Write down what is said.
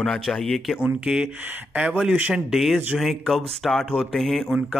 होना चाहिए कि उनके एवोल्यूशन डेज जो हैं कब स्टार्ट होते हैं, उनका।